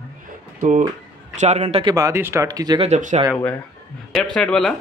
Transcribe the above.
तो 4 घंटा के बाद ही स्टार्ट कीजिएगा जब से आया हुआ है। लेफ्ट साइड वाला।